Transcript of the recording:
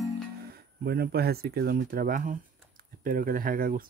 Bueno, pues así quedó mi trabajo. Espero que les haya